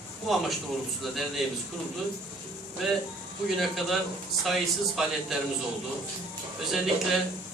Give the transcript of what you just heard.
Bu amaç doğrultusunda derneğimiz kuruldu ve bugüne kadar sayısız faaliyetlerimiz oldu. Özellikle